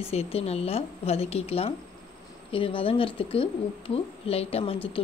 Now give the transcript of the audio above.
சேர்த்து நல்லா வதக்கிக்கலாம். இது வதங்கிறதுக்கு உப்பு, லைட்டாக மஞ்சத்தூள்.